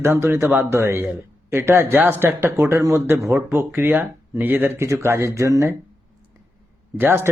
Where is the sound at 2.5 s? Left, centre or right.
Right.